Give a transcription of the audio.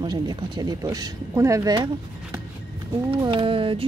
Moi j'aime bien quand il y a des poches. Donc on a vert ou du